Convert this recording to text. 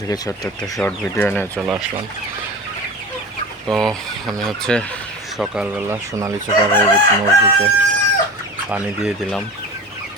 থেকে ছোট্ট একটা শর্ট ভিডিও নিয়ে চলে আসলাম। তো আমি হচ্ছে সকালবেলা সোনালি সুপার হাইব্রিড মুরগিতে পানি দিয়ে দিলাম।